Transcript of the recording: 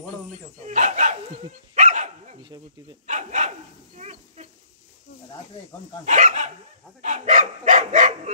ವಿಷ ಬಿಟ್ಟಿದೆ. ರಾತ್ರಿ ಕಣ್ಣು ಕಾಣಿಸ್ತದೆ.